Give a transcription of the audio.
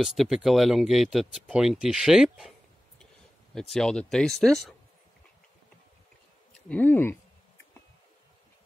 This typical elongated pointy shape. Let's see how the taste is.